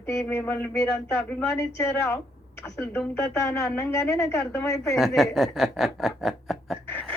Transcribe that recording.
మిమ్మల్ని మీరంత అభిమానించారా? అసలు దుమ్తత అని అన్నంగానే నాకు అర్థమైపోయింది.